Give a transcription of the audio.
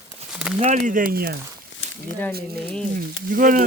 미나리냉이야. 미란이네. 이거는.